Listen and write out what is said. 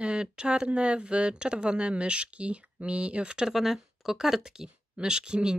Czarne w czerwone myszki, w czerwone kokardki myszki Mini.